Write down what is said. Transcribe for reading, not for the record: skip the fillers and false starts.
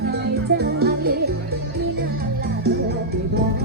ใจ มีงานลาโทษไม่พอ